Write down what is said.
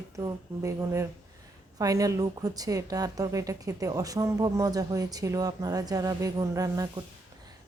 তো বেগুনের final look হচ্ছে এটা। আর তরকারিটা খেতে অসম্ভব মজা হয়েছিল। আপনারা যারা বেগুন রান্না